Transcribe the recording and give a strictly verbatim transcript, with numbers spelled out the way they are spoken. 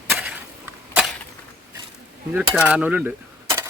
ഇനി ഒരു കാനോലുണ്ട്.